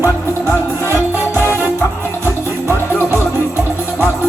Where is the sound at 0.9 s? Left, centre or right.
Right.